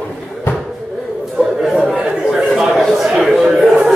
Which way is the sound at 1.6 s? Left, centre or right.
Centre.